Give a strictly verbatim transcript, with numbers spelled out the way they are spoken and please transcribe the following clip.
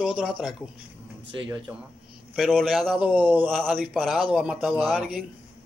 Otros atracos. Mm, Sí, yo he hecho más. Pero le ha dado, ha, ha disparado, ha matado a No, no. alguien.